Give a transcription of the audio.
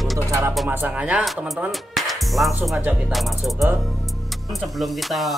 Untuk cara pemasangannya teman-teman, langsung aja kita masuk ke, sebelum kita